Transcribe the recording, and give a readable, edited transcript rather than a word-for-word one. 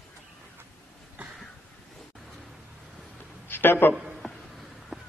Step up.